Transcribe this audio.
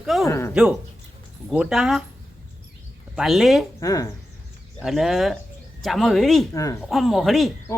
કહું જો ગોટા પાલે અને ચામાં વેડી આમ મોહળી.